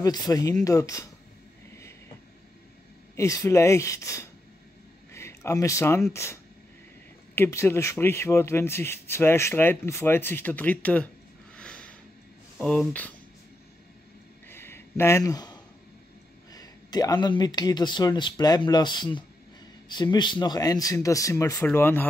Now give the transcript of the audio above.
Wird verhindert. Ist vielleicht amüsant, gibt es ja das Sprichwort, wenn sich zwei streiten, freut sich der Dritte. Und nein, die anderen Mitglieder sollen es bleiben lassen. Sie müssen auch einsehen, dass sie mal verloren haben.